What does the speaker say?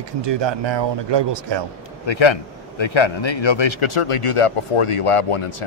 Can do that now on a global scale. They can. They can. And they, you know, they could certainly do that before the LabOne in San